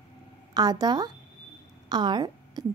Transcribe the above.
আদা আর।